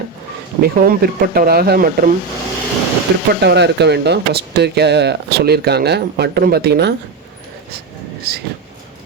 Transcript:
மிகவும் பிற்பட்டவராக மற்றும் பிற்பட்டவராக இருக்க வேண்டும் ஃபஸ்ட்டு சொல்லியிருக்காங்க. மற்றும் பார்த்திங்கன்னா.